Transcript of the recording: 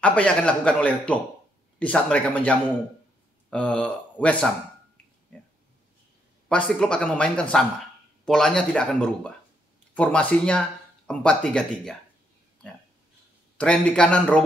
Apa yang akan dilakukan oleh Klopp di saat mereka menjamu West Ham? Ya. Pasti Klopp akan memainkan sama. Polanya tidak akan berubah. Formasinya 4-3-3. Ya. Trent di kanan,